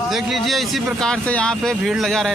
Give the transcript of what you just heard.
देख लीजिए इसी प्रकार से यहाँ पे भीड़ लगा रहे।